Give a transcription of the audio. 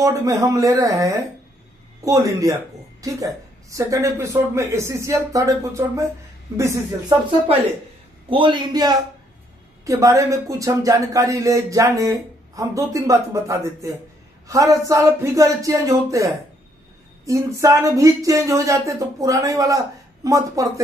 में हम ले रहे हैं कोल इंडिया को, ठीक है। सेकंड एपिसोड में ACCL, third episode में बीसीसीएल। सबसे पहले कोल इंडिया के बारे में कुछ हम जानकारी ले जाने, हम दो तीन बात बता देते हैं। हर साल फिगर चेंज होते हैं, इंसान भी चेंज हो जाते, तो पुराना ही वाला मत पढ़ते।